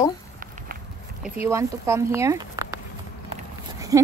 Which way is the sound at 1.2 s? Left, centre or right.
Centre.